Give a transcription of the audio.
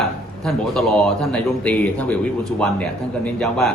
ท่านผบ.ตร.ท่านนายกรัฐมนตรีท่านพลเอกประวิตร วงษ์สุวรรณเนี่ยท่านก็เน้นย้ำว่า